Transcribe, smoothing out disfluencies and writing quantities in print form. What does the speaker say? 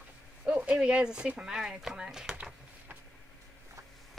Oh, here we go, there's a Super Mario comic.